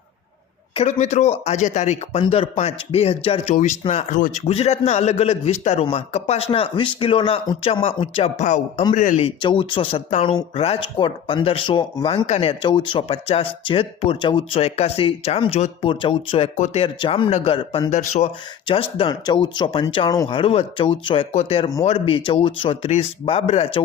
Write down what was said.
ખેડૂત મિત્રો, આજે તારીખ 15/5/2024ના રોજ ગુજરાતના અલગ અલગ વિસ્તારોમાં કપાસના 20 કિલોના ઊંચામાં ઊંચા ભાવ: અમરેલી 1497, રાજકોટ 1500, વાંકાનેર 1450, જેતપુર 1481, જામજોધપુર 1471, જામનગર 1500, જસદણ 1495, હળવદ 1471, મોરબી 1430, બાબરા.